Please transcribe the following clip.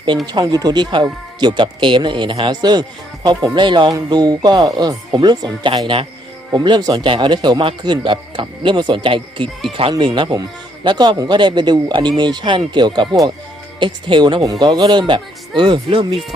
เป็นช่อง YouTube ที่เขาเกี่ยวกับเกมนั่นเองนะฮะ ซึ่งพอผมได้ลองดูก็เออผมเริ่มสนใจนะ ผมเริ่มสนใจ Undertale มากขึ้นแบบกลับเริ่มมาสนใจอีกครั้งหนึ่งนะผม แล้วก็ผมก็ได้ไปดูแอนิเมชันเกี่ยวกับพวก X-Tail นะผมก็เริ่มแบบ เออ เริ่มมีไฟ